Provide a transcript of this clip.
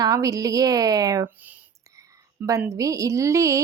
ನಾವು ಇಲ್ಲಿಗೆ ಬಂದ್ವಿ. ಇಲ್ಲಿ.